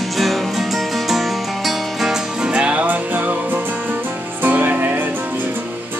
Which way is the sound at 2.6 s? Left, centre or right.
Right.